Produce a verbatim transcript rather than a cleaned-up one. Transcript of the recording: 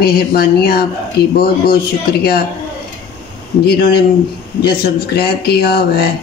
मेहरबानी आपकी, बहुत बहुत शुक्रिया जिन्होंने मुझे सब्सक्राइब किया हुआ है।